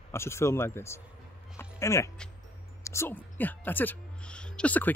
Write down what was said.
I should film like this. Anyway, so yeah, that's it. Just a quick